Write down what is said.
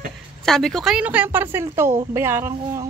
Sabi ko, kanino kayang parcel to? Bayaran ko.